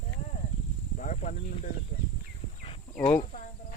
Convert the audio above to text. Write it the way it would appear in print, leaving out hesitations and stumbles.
బాగా పన్నెండు ఉంటుంది. ఓ.